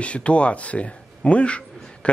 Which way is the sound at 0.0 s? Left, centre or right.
Left.